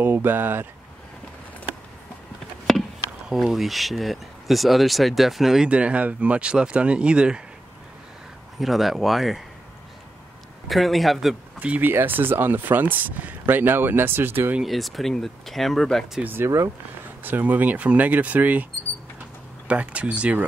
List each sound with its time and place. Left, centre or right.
0.0 s speech: right
2.7 s chop: centre
3.3 s speech: centre
5.7 s speech: right
8.5 s speech: centre
10.7 s speech: centre
11.6 s speech: right
11.9 s speech: right
14.6 s speech: centre
16.2 s speech: right
19.7 s speech: right